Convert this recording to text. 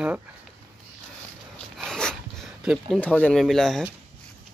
15,000 में मिला है।